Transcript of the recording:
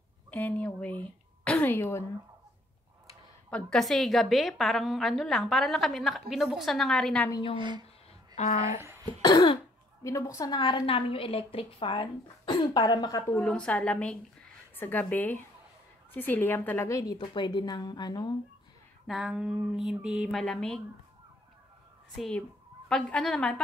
Anyway, yun. Pag kasi gabi, parang ano lang, para lang kami, binubuksan na nga rin namin yung electric fan para makatulong sa lamig sa gabi. Si Liam talaga, hindi to pwede ng ano, ng hindi malamig. Kasi, pag ano naman,